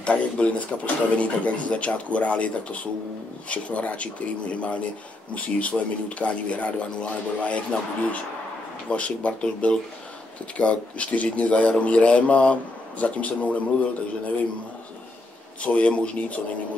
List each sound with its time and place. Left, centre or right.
0.0 s speech: left
15.6 s speech: left